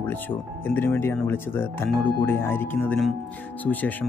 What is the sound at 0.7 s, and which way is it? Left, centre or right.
Speech, centre.